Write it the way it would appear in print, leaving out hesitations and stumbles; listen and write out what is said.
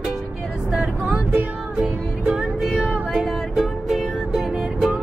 Yo quiero estar contigo, vivir contigo, bailar contigo, tener.